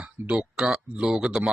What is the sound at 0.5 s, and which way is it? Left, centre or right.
Speech, centre.